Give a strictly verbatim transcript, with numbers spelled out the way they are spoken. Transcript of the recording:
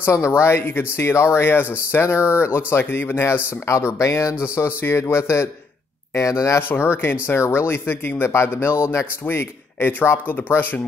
On the right, you can see it already has a center. It looks like it even has some outer bands associated with it. And the National Hurricane Center really thinking that by the middle of next week, a tropical depression